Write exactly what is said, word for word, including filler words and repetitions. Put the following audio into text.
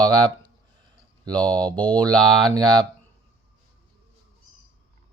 ครับ หล่อโบราณครับ